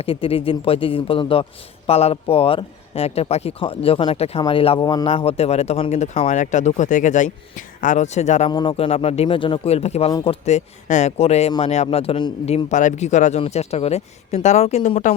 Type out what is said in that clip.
পাখি 30 দিন 35 দিন পর্যন্ত পালার পর একটা পাখি যখন একটা খামারি লাভবান না হতে পারে, তখন কিন্তু খামারে একটা দুঃখ থেকে যায়। আর হচ্ছে যারা মনে করেন আপনার ডিমের জন্য কোয়েল পাখি পালন করতে করে, মানে আপনার ধরেন ডিম পাড়ায় বিক্রি করার জন্য চেষ্টা করে, কিন্তু তারাও কিন্তু মোটামুটি।